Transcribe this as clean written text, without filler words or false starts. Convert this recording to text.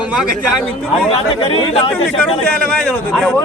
मागायचे आम्ही, तुम्ही करून द्यायला पाहिजे होतं.